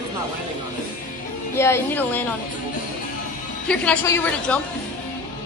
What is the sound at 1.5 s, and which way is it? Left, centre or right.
Speech, centre.